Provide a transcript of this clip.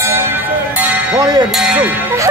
看你的面子。